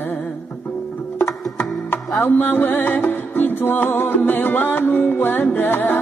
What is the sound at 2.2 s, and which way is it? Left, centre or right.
Music, left.